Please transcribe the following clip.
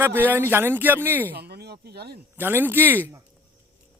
বেআইনি জানেন কি আপনি? দণ্ডনীয় আপনি জানেন? জানেন কি?